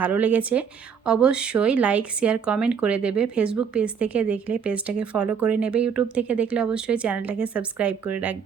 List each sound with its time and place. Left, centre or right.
0.0 s speech: centre